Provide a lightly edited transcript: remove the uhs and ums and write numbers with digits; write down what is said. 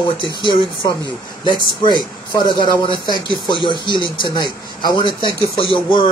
To hearing from you. Let's pray. Father God, I want to thank you for your healing tonight. I want to thank you for your word.